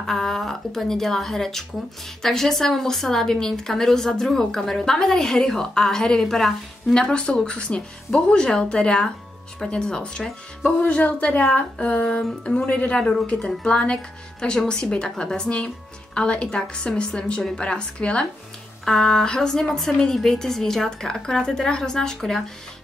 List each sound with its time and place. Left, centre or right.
0.0 s a woman's voice: centre
10.8 s a woman's voice: left
18.9 s a woman's voice: centre